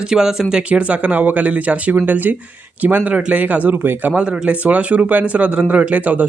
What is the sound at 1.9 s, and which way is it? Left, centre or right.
Speech, right.